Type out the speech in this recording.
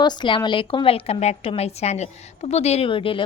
അസ്സലാമു അലൈക്കും, welcome back to my channel. അപ്പോൾ പുതിയൊരു വീഡിയോയിലേക്ക്.